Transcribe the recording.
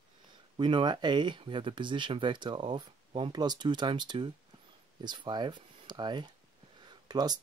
We know at A we have the position vector of 1 plus 2 times 2 is 5 I, plus